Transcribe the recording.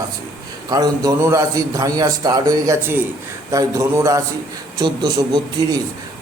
রাশি, কারণ ধনুরাশির ধাইয়া স্টার্ট হয়ে গেছে। তাই ধনুরাশি 1432।